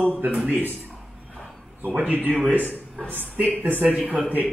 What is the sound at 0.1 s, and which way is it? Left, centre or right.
Speech, right.